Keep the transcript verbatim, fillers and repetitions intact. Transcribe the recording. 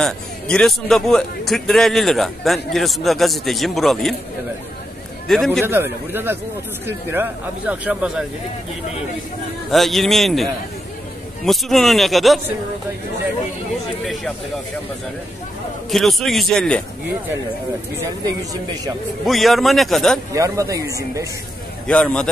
Giresun'da bu kırk lira elli lira. Ben Giresun'da gazeteciyim, buralıyım. Evet. Ya burada Dedim ki da öyle. Burada da otuz kırk lira. Ha biz akşam pazarı dedik, yirmiye indik. He, yirmiye indik. Mısır unu ne kadar? Mısır unu da yüz elli, yüz yirmi beş yaptık akşam pazarı. Kilosu yüz elli. yüz elli, evet. yüz elli de yüz yirmi beş yaptık. Bu yarma ne kadar? Yarma da yüz yirmi beş. Yarma da